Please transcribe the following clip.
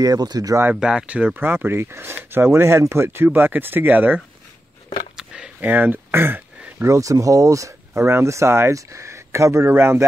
Able to drive back to their property. So I went ahead and put two buckets together and drilled some holes around the sides, covered around that.